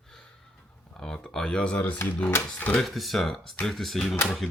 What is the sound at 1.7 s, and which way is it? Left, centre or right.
Speech, left.